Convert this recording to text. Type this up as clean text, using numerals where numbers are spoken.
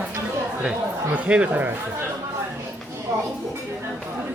그래, 한번 케이크를 사러 갈게.